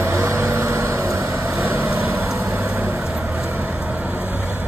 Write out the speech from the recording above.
(no speech)